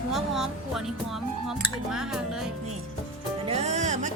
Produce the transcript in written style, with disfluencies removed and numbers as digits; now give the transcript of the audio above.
หัวหอมขั่วนี่หอม หอมขึ้นมาคักเลย นี่ มาเด้อ มา